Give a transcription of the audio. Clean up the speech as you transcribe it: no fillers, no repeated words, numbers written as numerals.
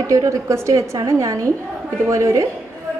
കിട്ടിയൊരു റിക്വസ്റ്റ് വെച്ചാണ് ഞാൻ ഈ ഇതുപോലൊരു